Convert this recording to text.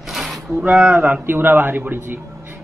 ପୁରା ଦାନ୍ତି ପୁରା ବାହାରି ପଡ଼ିଛି।